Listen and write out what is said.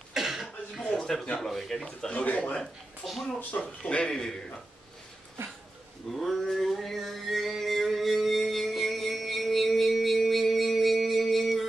Het is begonnen. Stem is niet belangrijk, hè? Niet de tijd. Oké. Begonnen, hè? Of moet je nog starten? Stop. Nee, nee, nee, nee.